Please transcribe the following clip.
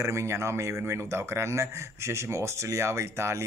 කරමින් යනවා මේ වෙනුවෙන් උදව් කරන්න. විශේෂයෙන්ම ඕස්ට්‍රේලියාව, ඉතාලිය.